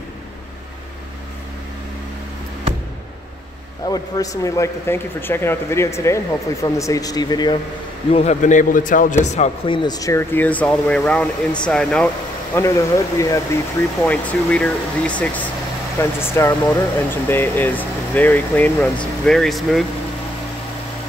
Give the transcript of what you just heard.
I would personally like to thank you for checking out the video today, and hopefully from this HD video you will have been able to tell just how clean this Cherokee is all the way around, inside and out. Under the hood we have the 3.2 liter V6 Pentastar motor. Engine bay is very clean, runs very smooth.